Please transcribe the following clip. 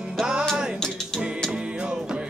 Dying to be away.